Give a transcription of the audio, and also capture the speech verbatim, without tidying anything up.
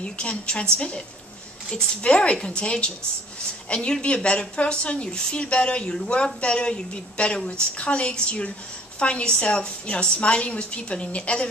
You can transmit it. It's very contagious. And you'll be a better person, you'll feel better, you'll work better, you'll be better with colleagues, you'll find yourself, you know, smiling with people in the elevator.